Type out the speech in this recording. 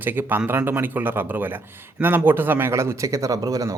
ഉച്ചയ്ക്ക് 12 മണിക്കുള്ള റബ്ബർ വില. എന്നാൽ നമുക്ക് ഒട്ടും സമയം കളയാതെ ഉച്ചയ്ക്കത്തെ റബ്ബർ വില നോക്കാം.